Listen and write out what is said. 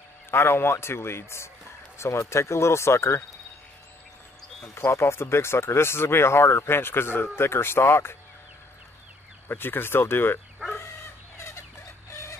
I don't want two leads. So I'm going to take the little sucker and plop off the big sucker. This is going to be a harder pinch because it's a thicker stock, but you can still do it.